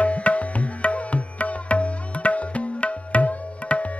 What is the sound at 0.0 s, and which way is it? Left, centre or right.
Music, left.